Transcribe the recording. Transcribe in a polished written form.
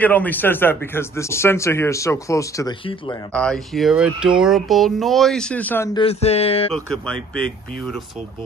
It only says that because this sensor here is so close to the heat lamp. I hear adorable noises under there. Look at my big, beautiful boy.